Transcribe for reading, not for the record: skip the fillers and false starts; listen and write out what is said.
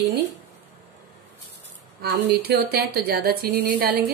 चीनी, आम मीठे होते हैं तो ज़्यादा चीनी नहीं डालेंगे।